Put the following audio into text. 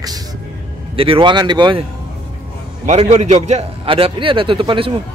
Jadi ruangan di bawahnya. Kemarin gue di Jogja, ada ini ada tutupannya semua.